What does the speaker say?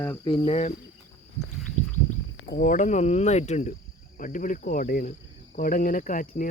പിന്നെ കോട നന്നായിട്ടുണ്ട്, അടിപൊളി കോടയാണ്. കോട ഇങ്ങനെ കാറ്റിന്.